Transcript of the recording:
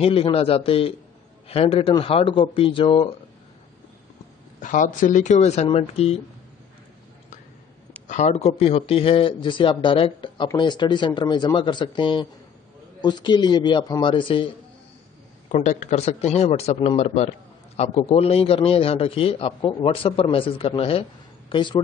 लिखना चाहते, hand written hard copy जो हाथ से लिखे हुए असाइनमेंट की हार्ड कॉपी होती है जिसे आप डायरेक्ट अपने स्टडी सेंटर में जमा कर सकते हैं, उसके लिए भी आप हमारे से कांटेक्ट कर सकते हैं व्हाट्सएप नंबर पर। आपको कॉल नहीं करनी है, ध्यान रखिए, आपको व्हाट्सएप पर मैसेज करना है। कई स्टूडेंट।